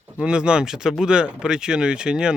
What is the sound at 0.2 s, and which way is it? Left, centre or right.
Speech, centre.